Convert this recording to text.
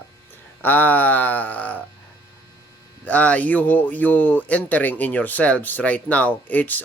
You entering in yourselves right now, it's